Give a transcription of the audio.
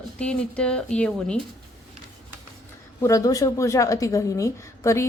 ती नित्य येऊनी प्रदोष पूजा अतिगहिनी करी.